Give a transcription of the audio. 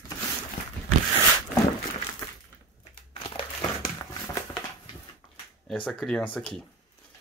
Essa criança aqui.